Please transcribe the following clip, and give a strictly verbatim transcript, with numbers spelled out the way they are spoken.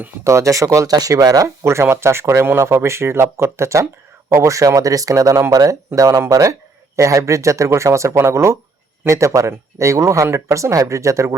তো যে সকল চাষি ভাইরা গুলশা মাছ চাষ করে মুনাফা বেশি লাভ করতে চান, অবশ্যই আমাদের স্ক্রিনে দেওয়া নাম্বারে দেওয়া নাম্বারে এই হাইব্রিড জাতের গুলশা মাছের পোনাগুলো নিতে পারেন। এইগুলো hundred percent hybrid জাতের।